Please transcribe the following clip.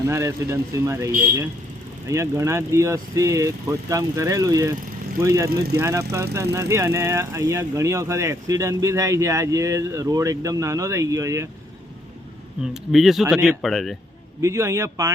નાના રેસિડેન્સીમાં રહીએ છીએ. અહીંયા ઘણા દિવસથી ખોદકામ કરેલું છે, કોઈ જાતનું ધ્યાન આપતા નથી અને અહીંયા ઘણી વખત એક્સિડન્ટ બી થાય છે. આ જે રોડ એકદમ નાનો થઈ ગયો છે. બીજી શું તકલીફ પડે છે? બીજું અહીંયા પાણી.